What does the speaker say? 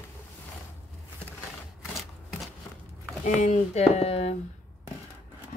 And